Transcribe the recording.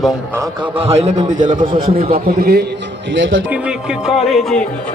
এবং হাইলাকান্দি জেলা প্রশাসনের পক্ষ থেকে নেতা করে যে।